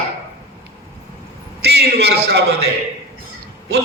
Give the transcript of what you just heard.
3 वर्षामध्ये.